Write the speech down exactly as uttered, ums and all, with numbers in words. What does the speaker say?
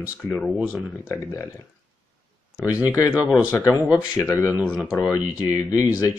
Склерозом и так далее. Возникает вопрос, а кому вообще тогда нужно проводить Э Э Г и зачем?